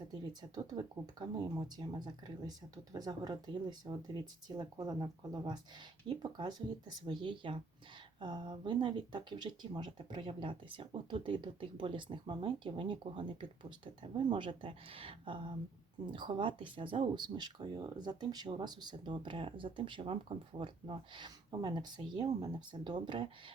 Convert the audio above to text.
Дивіться, тут ви кубками, емоціями закрилися, тут ви загородилися, от дивіться, ціле коло навколо вас, і показуєте своє я. Ви навіть так і в житті можете проявлятися. Отуди, до тих болісних моментів, ви нікого не підпустите. Ви можете ховатися за усмішкою, за тим, що у вас усе добре, за тим, що вам комфортно. У мене все є, у мене все добре.